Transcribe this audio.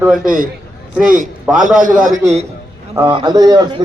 శ్రీ బాలరాజు గారికి అందజేయవలసింది.